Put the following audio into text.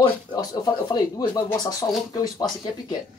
Eu falei duas, mas vou mostrar só uma porque o espaço aqui é pequeno.